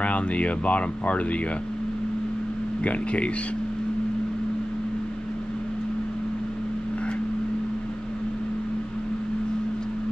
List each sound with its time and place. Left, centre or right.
0.0 s speech: left
2.8 s speech: left